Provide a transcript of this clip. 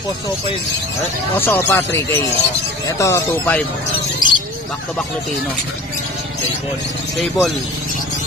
Post Opa yun. Oso Opa, 3K. Ito, 2.5. Back to back Lutino. Stable. Stable.